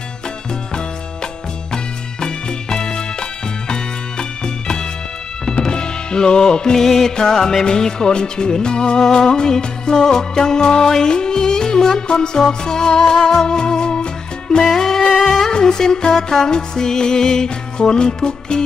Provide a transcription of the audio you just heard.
โลกนี้ถ้าไม่มีคนชื่อน้อยโลกจะง้อย เหมือนคนโศกเศร้า แม้ สิ้นเธอทั้งสี่คนทุกที่